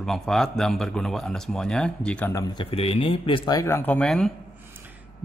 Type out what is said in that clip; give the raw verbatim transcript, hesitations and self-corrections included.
Bermanfaat dan berguna buat Anda semuanya. Jika Anda menyukai video ini, please like dan komen.